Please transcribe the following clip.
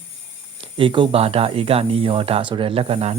ဧကုပ္ပါဒဧကနိရောဓဆိုတဲ့လက္ခဏာ။